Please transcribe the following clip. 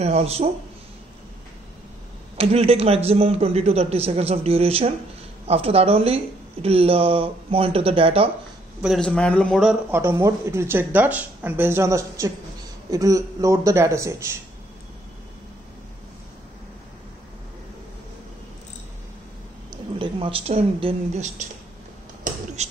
Also, it will take maximum 20 to 30 seconds of duration. After that only it will monitor the data, whether it is a manual mode or auto mode. It will check that, and based on the check it will load the data set. It will take much time, then just.